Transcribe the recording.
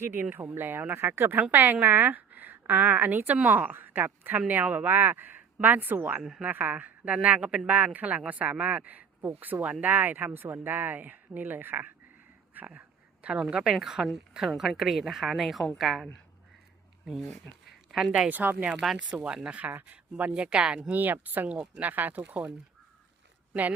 ที่ดินถมแล้วนะคะ เกือบทั้งแปลงนะ อันนี้จะเหมาะกับทำแนวแบบว่าบ้านสวนนะคะ ด้านหน้าก็เป็นบ้านข้างหลังก็สามารถปลูกสวนได้ทำสวนได้นี่เลยค่ะ ค่ะ ถนนก็เป็นถนนคอนกรีตนะคะ ในโครงการ นี่ท่านใดชอบแนวบ้านสวนนะคะ บรรยากาศเงียบสงบนะคะ ทุกคน แนะ